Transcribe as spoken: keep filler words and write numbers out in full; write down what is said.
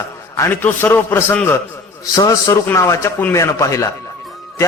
आणि तो सर्व प्रसंग सहस्वरूप नावाच्या कुणब्यानं पाहिला. त्या.